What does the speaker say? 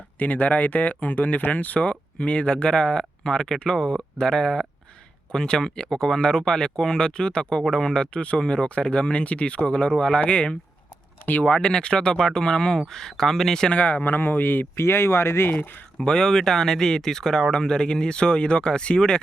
దీని ధర అయితే ఉంటుంది ఫ్రెండ్స్. సో మీ దగ్గర మార్కెట్లో ధర కొంచెం ఒక 100 రూపాయలు ఎక్కువ ఉండొచ్చు, తక్కువ కూడా ఉండొచ్చు. సో మీరు ఒకసారి గమనించి తీసుకోగలరు. అలాగే ఈ వార్డెన్ ఎక్స్ట్రాతో పాటు మనము కాంబినేషన్గా మనము ఈ పిఐ వారిది బయోవిటా అనేది తీసుకురావడం జరిగింది. సో ఇదొక సీవిడ్.